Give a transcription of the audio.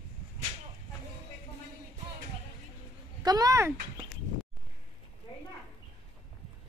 Come on.